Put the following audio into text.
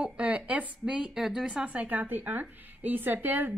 SB 251 et il s'appelle